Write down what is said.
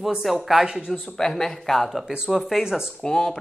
Você é o caixa de um supermercado. A pessoa fez as compras,